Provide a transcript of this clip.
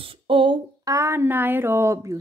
Ou anaeróbios.